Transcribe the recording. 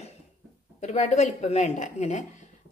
ഒരുപാട് വലിപ്പം വേണ്ട, ഇങ്ങനെ.